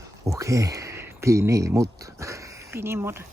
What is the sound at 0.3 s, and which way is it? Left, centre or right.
Speech, centre.